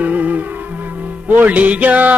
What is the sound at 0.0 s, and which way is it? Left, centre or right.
Music, right.